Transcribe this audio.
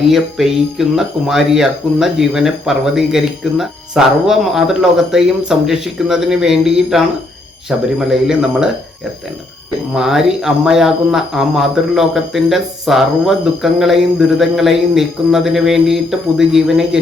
പെയ്യിക്കുന്ന, കുമാരിയാക്കുന്ന, ജീവനെ പർവ്വതീകരിക്കുന്ന സർവ്വ മാതൃലോകത്തെയും സംരക്ഷിക്കുന്നതിന് വേണ്ടിയിട്ടാണ് ശബരിമലയിൽ നമ്മൾ എത്തേണ്ടത്. മാരി അമ്മയാകുന്ന ആ മാതൃലോകത്തിന്റെ സർവ്വ ദുഃഖങ്ങളെയും ദുരിതങ്ങളെയും നീക്കുന്നതിന് വേണ്ടിയിട്ട് പുതുജീവനെ